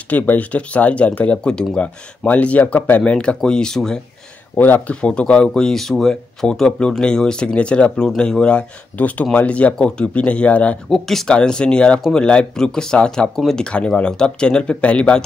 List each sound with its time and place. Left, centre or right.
0.1 s speech: centre
4.6 s speech: left
10.9 s speech: centre